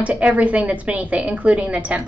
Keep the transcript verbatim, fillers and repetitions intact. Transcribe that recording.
To everything that's beneath it, including the template.